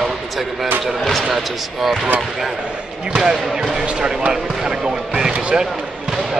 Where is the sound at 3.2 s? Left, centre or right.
Centre.